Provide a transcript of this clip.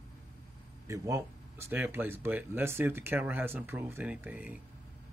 It won't stay in place, but let's see if the camera has improved anything.